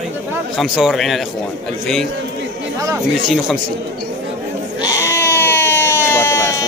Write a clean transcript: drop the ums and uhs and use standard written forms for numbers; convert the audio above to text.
45 الاخوان، 2250. تبارك الله.